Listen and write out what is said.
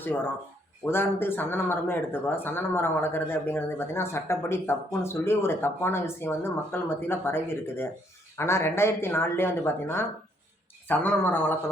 வரும். உதாரணத்துக்கு சந்தன மரமே எடுத்துக்கோ. சந்தன மரம் வளர்க்குறது அப்படிங்கிறது பார்த்திங்கன்னா சட்டப்படி தப்புன்னு சொல்லி ஒரு தப்பான விஷயம் வந்து மக்கள் மத்தியில் பரவி இருக்குது. ஆனால் 2004லேயே வந்து பார்த்திங்கன்னா சந்தன மரம் வளர்த்தலாம்.